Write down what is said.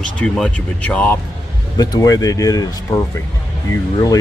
Was too much of a chop, but the way they did it is perfect. You really